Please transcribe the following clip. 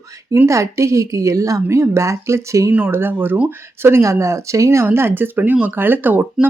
இந்த அட்டிகைக்கு எல்லாமே பேக்கில் செயினோட தான் வரும். ஸோ நீங்கள் அந்த செயினை வந்து அட்ஜஸ்ட் பண்ணி உங்கள் கழுத்தை ஒட்டின.